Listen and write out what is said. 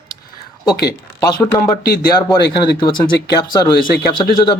ওকে, passport নাম্বারটি দেওয়ার পর এখানে দেখতে পাচ্ছেন যে ক্যাপচা রয়েছে। এই ক্যাপচাটি যদি আপনি